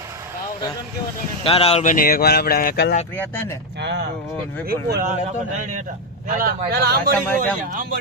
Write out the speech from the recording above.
ક્યાં રાહુલભાઈ, એક વાર આપણે અહીંયા કલાક રહ્યા હતા ને? હા. વિપુલ હતો ને? પેલા આંબળી.